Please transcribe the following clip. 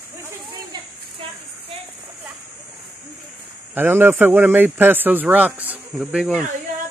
We should bring the truck instead. I don't know if it would have made past those rocks, the big ones.